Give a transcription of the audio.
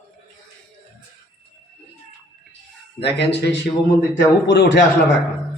দেখেন সেই শিব মন্দিরটা উপরে উঠে আসলাম এখন।